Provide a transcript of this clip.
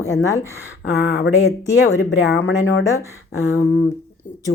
എന്നാൽ അവിടെ എത്തിയ ഒരു ബ്രാഹ്മണനോട്.